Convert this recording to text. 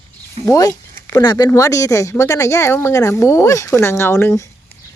บุ้ยพุ่นน่ะเป็นหัวดีแท้มันกันน่ะยายว่ามันกันน่ะบุ้ยพุ่นน่ะเงาหนึ่ง